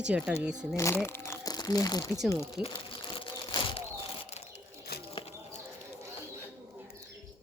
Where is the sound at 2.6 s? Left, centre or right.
Centre.